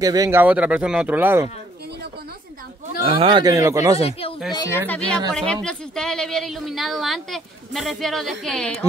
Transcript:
Que venga otra persona a otro lado. Que ni lo conocen tampoco. No, ajá, que ni lo conocen. Que usted ya sabía, por ejemplo, si usted le hubiera iluminado antes, me refiero de que...